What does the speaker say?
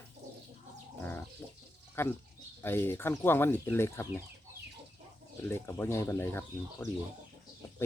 ขั้นไอ้ขั้นกว้างมันนี่เป็นเหล็กครับเนี่ย เป็นเหล็กกับบ่ใหญ่ปานใดครับพอดี